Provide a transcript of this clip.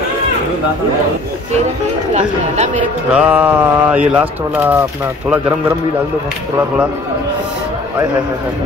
हाँ ये लास्ट वाला अपना थोड़ा गरम गरम भी डाल दो मस्त, थोड़ा थोड़ा। हाय हाय हाय हाय।